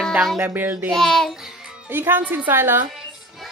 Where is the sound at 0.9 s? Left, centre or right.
Centre.